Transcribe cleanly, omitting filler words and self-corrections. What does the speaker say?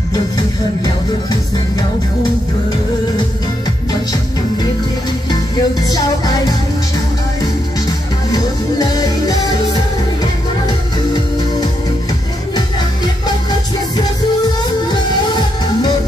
Đôi khi hơn nhau, đôi khi rời nhau vu vơ, và trong lòng biết yêu trao anh một lời nói em đặc biệt bao câu chuyện xưa ước mơ. Một.